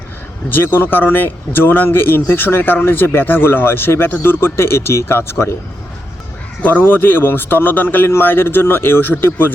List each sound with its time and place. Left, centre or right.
0.5 s speech: left
6.6 s speech: left